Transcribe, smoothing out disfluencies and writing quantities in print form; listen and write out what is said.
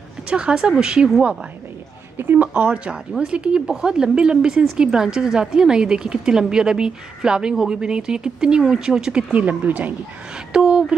अच्छा खासा बुशी हुआ हुआ है ये, लेकिन मैं और चाह रही हूँ इसलिए कि ये बहुत लंबी लंबी सी इसकी ब्रांचेज हो जाती है ना। ये देखिए कितनी लंबी, और अभी फ्लावरिंग होगी भी नहीं तो ये कितनी ऊंची ऊंची कितनी लंबी हो जाएंगी। तो फिर।